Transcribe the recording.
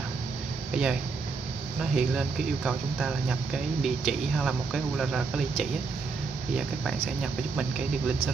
Bây giờ nó hiện lên cái yêu cầu chúng ta là nhập cái địa chỉ hay là một cái URL, cái địa chỉ á. Bây giờ các bạn sẽ nhập giúp mình cái đường link.